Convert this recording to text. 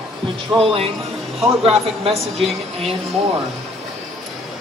Patrolling, holographic messaging, and more.